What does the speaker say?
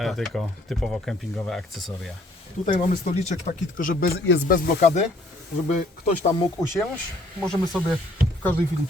Tylko typowo kempingowe akcesoria. Tutaj mamy stoliczek taki, tylko że jest bez blokady, żeby ktoś tam mógł usiąść. Możemy sobie w każdej chwili.